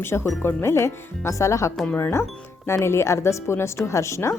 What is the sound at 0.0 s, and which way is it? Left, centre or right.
Speech, left.